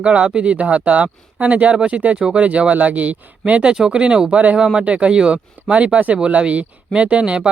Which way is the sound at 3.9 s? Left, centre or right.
Right.